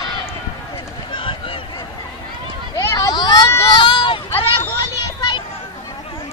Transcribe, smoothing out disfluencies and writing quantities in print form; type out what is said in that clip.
अरे गोल.